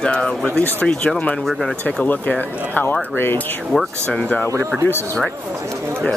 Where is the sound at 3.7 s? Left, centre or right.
Centre.